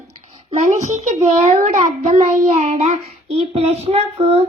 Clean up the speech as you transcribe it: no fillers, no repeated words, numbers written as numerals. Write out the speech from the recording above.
మనిషికి దేవుడు అర్థమయ్యాడా? ఈ ప్రశ్నకు.